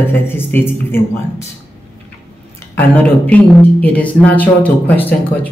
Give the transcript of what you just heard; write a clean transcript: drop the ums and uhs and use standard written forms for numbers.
The 30 states if they want. Another opined, it is natural to question Coach.